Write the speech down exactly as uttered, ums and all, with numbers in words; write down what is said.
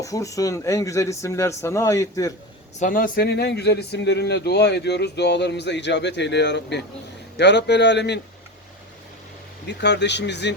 Gafursun, en güzel isimler sana aittir. Sana senin en güzel isimlerinle dua ediyoruz. Dualarımıza icabet eyle ya Rabbi. Ya Rabbel Alemin, bir kardeşimizin